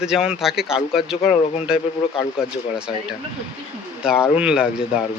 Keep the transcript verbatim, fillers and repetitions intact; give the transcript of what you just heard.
যেমন থাকে কারুকার্য করা, ওরকম টাইপের পুরো কারুকার্য করা শাড়িটা। শাড়িগুলো সত্যি সুন্দর। দারুণ লাগছে, দারুণ।